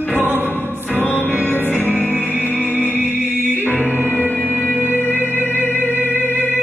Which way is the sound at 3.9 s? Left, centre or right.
Left.